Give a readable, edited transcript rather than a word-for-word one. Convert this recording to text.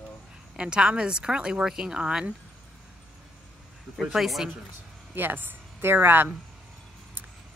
And Tom is currently working on replacing. Yes, they're.